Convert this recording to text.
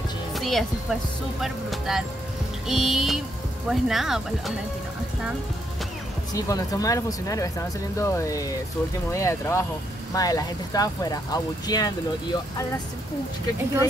Sí, eso fue súper brutal. Y pues nada, pues los argentinos están. Sí, cuando estos malos funcionarios estaban saliendo de su último día de trabajo, madre, la gente estaba afuera abucheándolo y yo, a la pucha, qué increíble.